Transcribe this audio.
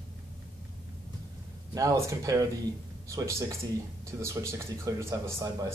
Now let's compare the Switch 60 to the Switch 60 Clear, just have a side-by-side.